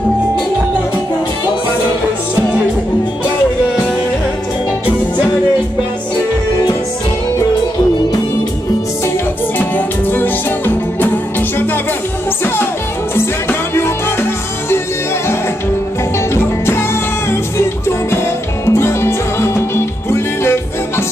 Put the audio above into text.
Chante avec. C'est comme une maladie. Le cœur fin tomber, printemps, pour les lever.